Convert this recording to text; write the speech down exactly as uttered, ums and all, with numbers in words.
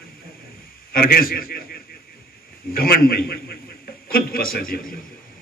हरगिज घमंड नहीं, खुद पसंदी नहीं।